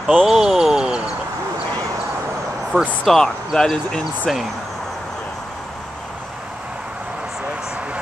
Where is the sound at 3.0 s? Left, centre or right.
Centre.